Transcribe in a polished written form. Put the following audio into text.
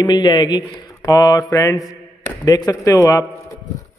मिल जाएगी। और फ्रेंड्स देख सकते हो आप।